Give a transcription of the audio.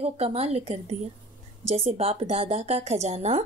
हो कमाल कर दिया। जैसे बाप दादा का खजाना।